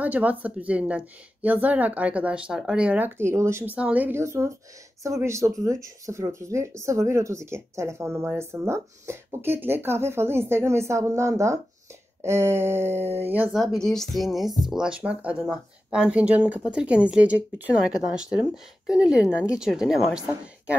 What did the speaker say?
Sadece WhatsApp üzerinden yazarak arkadaşlar, arayarak değil ulaşım sağlayabiliyorsunuz. 0533 031 0132 telefon numarasından. Buketle Kahve Falı Instagram hesabından da yazabilirsiniz ulaşmak adına. Ben fincanımı kapatırken izleyecek bütün arkadaşlarım gönüllerinden geçirdiği ne varsa.